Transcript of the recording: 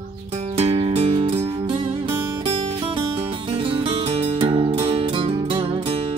(no speech)